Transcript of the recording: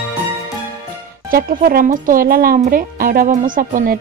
Ya que forramos todo el alambre, ahora vamos a poner